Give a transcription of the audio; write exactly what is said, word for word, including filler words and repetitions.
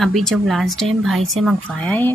अभी जब last time भाई से मंगवाया है।